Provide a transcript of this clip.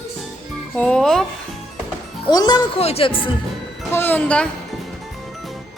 Hop. Onu da mı koyacaksın? Koy onu da.